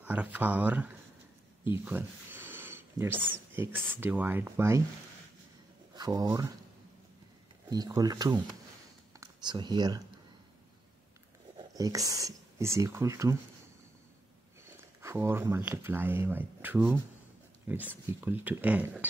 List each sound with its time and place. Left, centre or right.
0.0 s speech: centre
1.9 s a sound: centre
3.2 s speech: centre
5.9 s speech: centre
7.7 s speech: centre
11.5 s speech: centre
15.0 s speech: centre